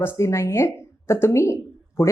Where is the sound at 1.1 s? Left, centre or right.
Left.